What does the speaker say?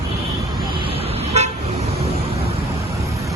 (no speech)